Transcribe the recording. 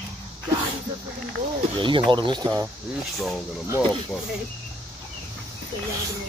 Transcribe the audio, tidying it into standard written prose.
God, he's a freaking bull. Yeah, you can hold him this time. He's strong than a motherfucker. So y'all gonna